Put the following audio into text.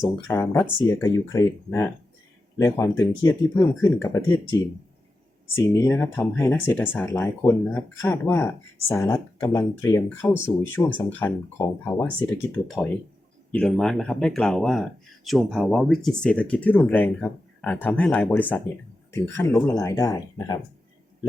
สงครามรัสเซียกับยูเครนนะ และความตึงเครียดที่เพิ่มขึ้นกับประเทศจีน สิ่งนี้นะครับทำให้นักเศรษฐศาสตร์หลายคนนะครับคาดว่าสหรัฐกำลังเตรียมเข้าสู่ช่วงสำคัญของภาวะเศรษฐกิจถดถอย อีลอน มัสก์นะครับได้กล่าวว่าช่วงภาวะวิกฤตเศรษฐกิจที่รุนแรงครับอาจทำให้หลายบริษัทเนี่ยถึงขั้นล้มละลายได้นะครับ